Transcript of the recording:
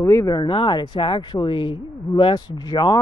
Believe it or not, it's actually less jarring.